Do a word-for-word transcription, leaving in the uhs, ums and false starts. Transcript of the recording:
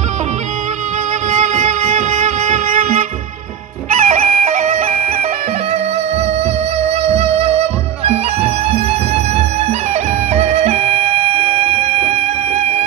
(no speech)